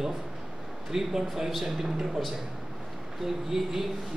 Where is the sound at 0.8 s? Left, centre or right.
Centre.